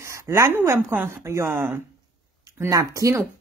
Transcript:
La nou wè m pran yon napkin.